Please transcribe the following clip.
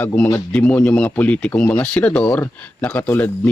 Mga demonyo, mga politikong mga senador na katulad ni